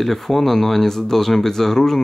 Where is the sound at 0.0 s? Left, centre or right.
Centre.